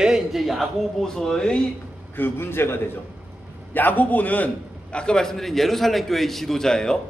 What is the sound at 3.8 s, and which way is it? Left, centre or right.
Speech, left.